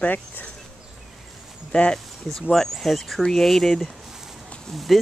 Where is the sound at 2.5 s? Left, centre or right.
Centre.